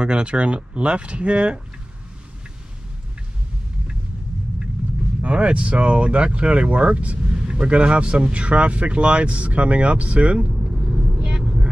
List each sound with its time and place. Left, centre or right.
0.0 s speech: right
5.2 s speech: right
7.2 s a man's voice: right
11.2 s vehicle: centre